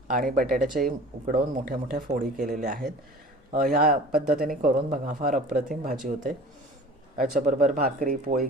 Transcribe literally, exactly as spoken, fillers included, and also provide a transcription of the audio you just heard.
आणि बटाट्याच्याही उकडवून मोठ्या मोठ्या फोडी केलेल्या आहेत. ह्या पद्धतीने करून बघा, फार अप्रतिम भाजी होते. याच्याबरोबर भाकरी, पोळी.